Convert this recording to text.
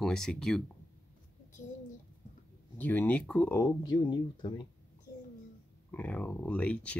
Com esse gyu. Gyuniku ou gyunyu também. É o leite.